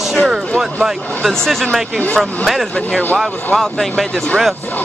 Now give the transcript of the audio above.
Sure, what, like, the decision making from management here, why was Wild Thang made this ref?